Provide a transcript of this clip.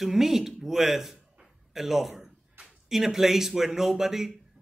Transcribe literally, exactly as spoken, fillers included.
To meet with a lover in a place where nobody